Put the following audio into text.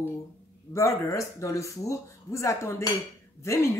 burgers dans le four. Vous attendez 20 minutes.